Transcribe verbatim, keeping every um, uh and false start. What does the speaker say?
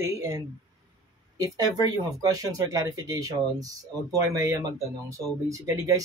And if ever you have questions or clarifications, huwag po kayo mahiya magtanong. So basically guys,